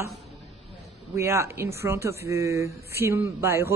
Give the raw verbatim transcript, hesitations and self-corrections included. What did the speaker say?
We are in front of a film by.